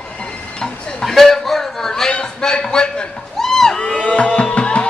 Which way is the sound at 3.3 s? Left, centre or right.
Centre.